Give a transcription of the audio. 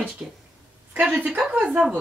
Девочки, скажите, как вас зовут?